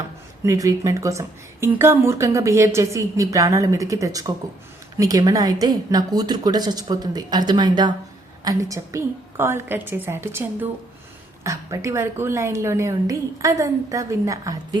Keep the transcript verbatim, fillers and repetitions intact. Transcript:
నీ ట్రీట్మెంట్ కోసం. ఇంకా మూర్ఖంగా బిహేవ్ చేసి నీ ప్రాణాల మీదకి తెచ్చుకోకు. నీకేమైనా అయితే నా కూతురు కూడా చచ్చిపోతుంది, అర్థమైందా అని చెప్పి కాల్ కట్ చేశాడు చందు. అప్పటి వరకు లైన్లోనే ఉండి అదంతా విన్న అద్వి.